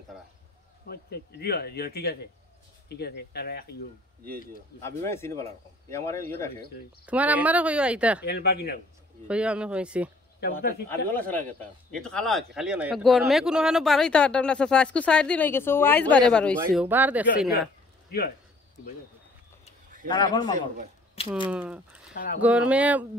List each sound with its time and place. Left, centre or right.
0.8 s speech: left
4.8 s speech: centre
7.1 s speech: centre
8.2 s speech: left
9.3 s speech: centre
11.1 s speech: centre
20.1 s speech: centre
20.5 s a man's voice: right
21.5 s speech: centre
22.1 s speech: left
22.4 s speech: centre